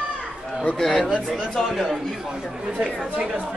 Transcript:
Okay. All right, let's all go. You take us.